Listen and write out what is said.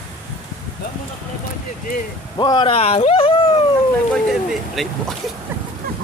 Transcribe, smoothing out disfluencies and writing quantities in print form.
Vamos na Playboy TV. Bora! Uhul! Vamos na Playboy TV. Playboy.